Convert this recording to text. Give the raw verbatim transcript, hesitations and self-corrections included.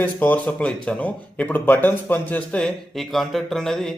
Phase power supply ఇచ్చాను. ఇప్పుడు buttons పనిచేస్తే ఈ కాంటాక్టర్ అనేది.